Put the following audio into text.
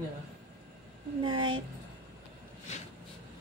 Good night.